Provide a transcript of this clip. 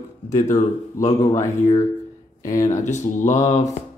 Did their logo right here, and I just love